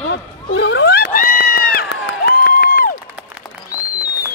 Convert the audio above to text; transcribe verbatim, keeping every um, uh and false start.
Ура, ура!